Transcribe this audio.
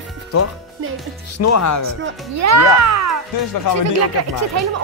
Toch? Nee. Snorharen. Ja! Dus dan gaan we die ook even maken. Ik zit helemaal